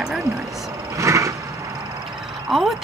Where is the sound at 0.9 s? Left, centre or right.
Right.